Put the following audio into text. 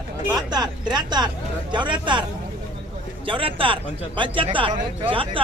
72, 73, 74, 74, 75, 76.